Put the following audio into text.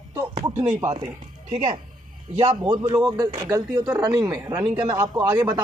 तो उठ नहीं पाते, ठीक है। या बहुत लोगों की गलती होती है रनिंग में। रनिंग का मैं आपको आगे बता।